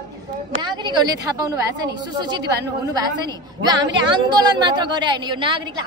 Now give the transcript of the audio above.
नागरिकहरूले थाहा पाउनु भएको छ नि, सुसूचित हुनु भएको छ नि। यो हामीले आन्दोलन मात्र गरे होइन, यो नागरिकलाई।